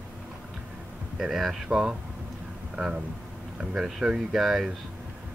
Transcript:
At Ashfall. I'm going to show you guys.